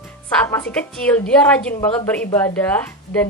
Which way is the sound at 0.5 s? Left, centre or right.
Centre.